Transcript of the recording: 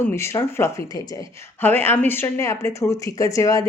મિશ્રણ ફ્લફી થઈ જાય. હવે આ મિશ્રણને આપણે થોડું થીક જ રહેવા.